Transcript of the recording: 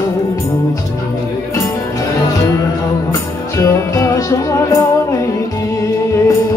不及，时候却喝下了泪滴。